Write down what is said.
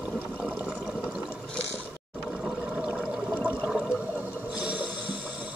(no speech)